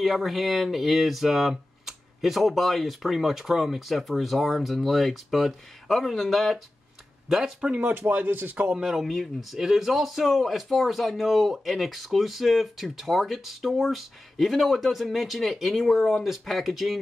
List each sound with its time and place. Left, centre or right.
0.0 s a man's voice: centre
7.8 s speech: right
8.7 s a man's voice: centre